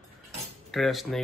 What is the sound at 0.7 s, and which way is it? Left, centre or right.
Speech, centre.